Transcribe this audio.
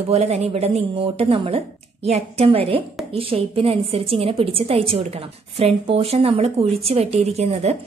അതുപോലെ തന്നെ ഇവിടെ നിന്ന് ഇങ്ങോട്ട് നമ്മൾ ഈ അറ്റം വരെ ഈ ഷേപ്പിനനുസരിച്ച് ഇങ്ങനെ പിടിച്ച് തയ്ച്ചു കൊടുക്കണം. ഫ്രണ്ട് പോർഷൻ നമ്മൾ കുഴിച്ച് വെട്ടിയിരിക്കുന്നത്.